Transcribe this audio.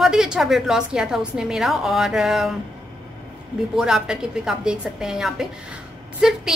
बहुत ही अच्छा weight loss किया था उसने मेरा। और बिफोर आफ्टर की पिक आप देख सकते हैं यहाँ पे। सिर्फ